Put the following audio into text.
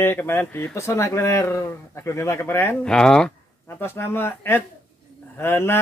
Kemarin di Pesona Kuliner Aglonema kemarin. Atas nama Ed Hana.